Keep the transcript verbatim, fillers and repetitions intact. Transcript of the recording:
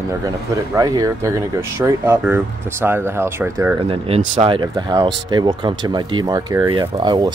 And they're gonna put it right here. They're gonna go straight up through the side of the house right there, and then inside of the house, they will come to my demarc area where I will